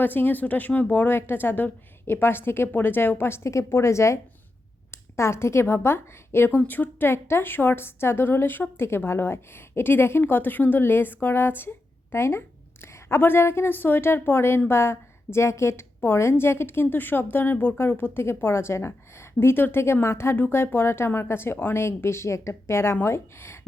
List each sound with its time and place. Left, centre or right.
0.0 s a woman's voice: left